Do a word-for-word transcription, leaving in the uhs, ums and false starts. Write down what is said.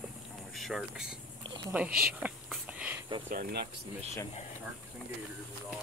Only sharks. Only sharks. That's our next mission. Sharks and gators is all.